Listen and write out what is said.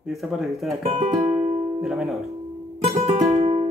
De esta partecita de acá, de la menor.